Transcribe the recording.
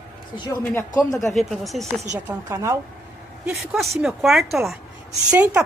Esse dia eu arrumei minha cômoda, gravei pra vocês, não sei se já tá no canal. E ficou assim meu quarto, ó lá. Sem